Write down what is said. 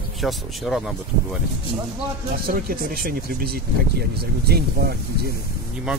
Сейчас очень рано об этом говорить. А сроки этого решения приблизительно какие они займут? День, два, неделю? Не могу.